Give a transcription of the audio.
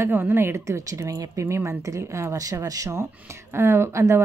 வந்து நான் எடுத்து வச்சுடுவேன் எப்பயுமே மந்த்லி, வருஷ வருஷம். அந்த.